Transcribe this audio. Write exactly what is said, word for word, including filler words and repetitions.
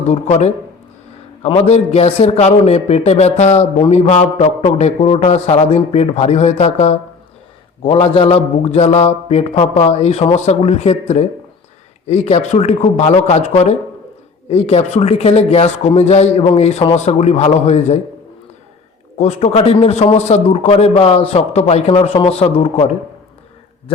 দূর করে। আমাদের গ্যাসের কারণে পেটে ব্যথা, বমি ভাব, টকটক ঢেকুর ওঠা, সারাদিন পেট ভারী হয়ে থাকা, গলা জ্বালা, বুক জ্বালা, পেট ফাঁপা, এই সমস্যাগুলির ক্ষেত্রে এই ক্যাপসুলটি খুব ভালো কাজ করে। এই ক্যাপসুলটি খেলে গ্যাস কমে যায় এবং এই সমস্যাগুলি ভালো হয়ে যায়। কোষ্ঠকাঠিন্যের সমস্যা দূর করে বা শক্ত পায়খানার সমস্যা দূর করে।